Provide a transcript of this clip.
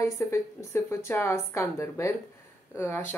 Se făcea Skanderbeg, așa.